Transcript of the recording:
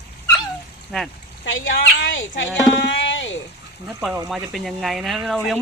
นั่น ใช้ย่อยใช้ย่อย ถ้าปล่อยออกมาจะเป็นยังไงนะเรายัง